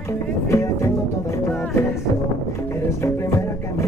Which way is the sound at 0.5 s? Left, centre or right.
Left.